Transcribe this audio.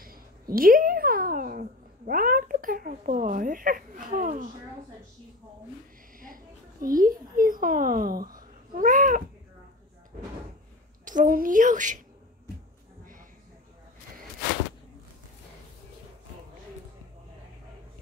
Yeah! Ride the cowboy. Yeah! Cheryl said she's home that day for some Yeah! Ride! Throw in the ocean.